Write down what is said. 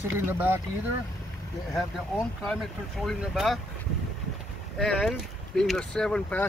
Sit in the back either. They have their own climate control in the back, and being a 7-passenger.